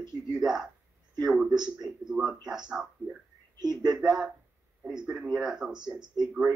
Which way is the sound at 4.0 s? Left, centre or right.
Centre.